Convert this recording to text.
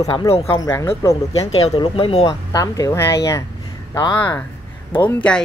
Phẩm luôn, không rạn nứt luôn, được dán keo từ lúc mới mua, 8,2 triệu nha. Đó, 4 cây.